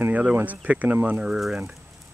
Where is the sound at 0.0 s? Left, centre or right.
Right.